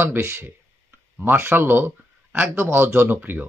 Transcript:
বিশ্বে মার্শাল ল একদম অজনপ্রিয়।